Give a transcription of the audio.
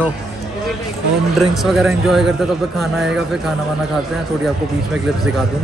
हम ड्रिंक्स वगैरह एंजॉय करते हैं, तब तक खाना आएगा, फिर खाना वाना खाते हैं। थोड़ी आपको बीच में क्लिप्स दिखा दूँ।